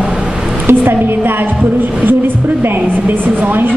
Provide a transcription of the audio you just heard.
Estabilidade por jurisprudência, decisões.